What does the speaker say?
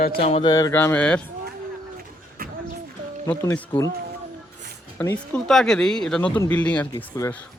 হচ্ছে আমাদের গ্রামের নতুন স্কুল, মানে স্কুল তো আগেরই, এটা নতুন বিল্ডিং আর কি স্কুলের।